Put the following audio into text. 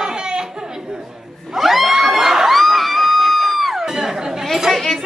Esa.